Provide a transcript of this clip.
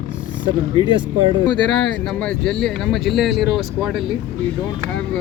Sir, ನಮ್ಮ BDS squad. There ನಮ್ಮ ಜಿಲ್ಲೆಯಲ್ಲಿರೋ ಸ್ಕ್ವಾಡಲ್ಲಿ we don't have.